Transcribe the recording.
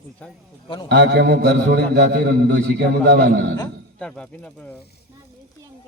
આ કે હું ઘર છોડીને જાતી રહું, ડોશી કે હું જવા ના. તાર ભાભીના.